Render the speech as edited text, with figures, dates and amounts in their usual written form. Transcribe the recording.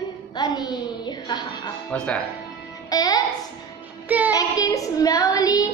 Funny. What's that? It's the Acting Smelly.